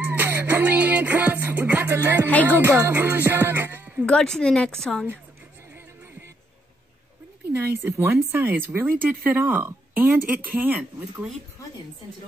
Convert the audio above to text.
Put me in cuffs, we bout to let 'em Hey Google, go to the next song. Wouldn't it be nice if one size really did fit all? And it can with Glade plug-in scented.